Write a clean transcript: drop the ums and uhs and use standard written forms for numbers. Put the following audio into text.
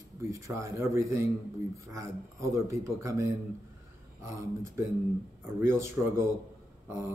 We've tried everything. We've had other people come in. It's been a real struggle.